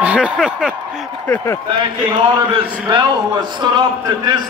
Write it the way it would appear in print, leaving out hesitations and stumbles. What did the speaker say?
Thanking Artemus Bell, who has stood up to Disney.